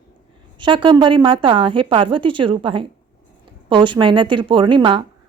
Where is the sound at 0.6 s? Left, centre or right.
Right.